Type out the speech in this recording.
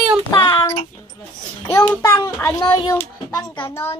Yung pang, ano, yung pang ganon.